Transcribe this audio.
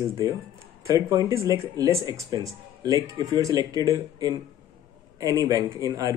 Is there. Third point is less expense. Like if you are selected in any bank, in